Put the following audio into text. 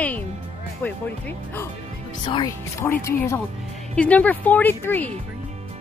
Wait, 43? I'm sorry, he's 43 years old. He's number 43.